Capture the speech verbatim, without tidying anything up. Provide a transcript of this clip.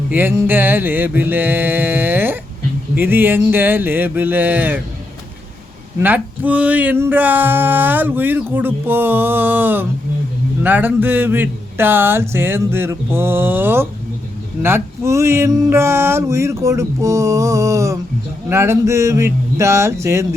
எங்க லேபிளே, இது எங்க லேபிளே. நட்பு என்றால் உயிர் கொடுப்போம், நடந்து விட்டால் சேர்ந்திருப்போம். நட்பு என்றால் உயிர் கொடுப்போம், நடந்து விட்டால் சேர்ந்து.